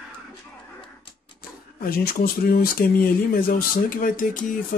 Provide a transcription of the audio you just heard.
A gente construiu um esqueminha ali, mas é o Sam que vai ter que